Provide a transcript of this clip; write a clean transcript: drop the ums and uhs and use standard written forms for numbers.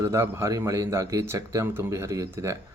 ಭಾರೀ ಮಳೆಯಿಂದಾಗಿ check dam ತುಂಬಿ ಹರಿಯುತ್ತಿದೆ.